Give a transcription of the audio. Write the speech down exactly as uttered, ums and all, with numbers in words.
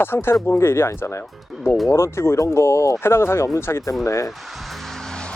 상태를 보는 게 일이 아니잖아요. 뭐 warranty고 이런 거 해당 사항이 없는 차기 때문에.